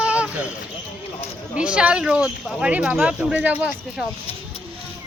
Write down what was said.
বিশাল রোদ, বাবারে বাবা, পুড়ে যাবো আজকে সব।